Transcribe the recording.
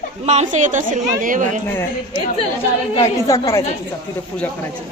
माणसं येत असेल मध्ये, हे बघा. नाही, काय तिचा करायचा, तिचा तिथं पूजा करायची.